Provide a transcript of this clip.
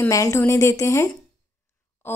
Melt होने देते हैं।